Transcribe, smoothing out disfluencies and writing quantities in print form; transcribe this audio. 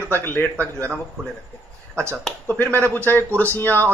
तक लेट तक जो है ना वो खुले रहते हैं। अच्छा, तो फिर मैंने पूछा ये कुर्सियाँ।